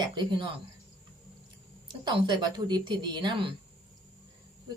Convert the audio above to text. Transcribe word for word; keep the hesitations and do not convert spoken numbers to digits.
บเลยพี่น้อง มันต้องใส่วัตถุดิบที่ดีนำ